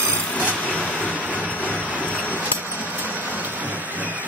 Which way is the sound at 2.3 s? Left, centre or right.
Right.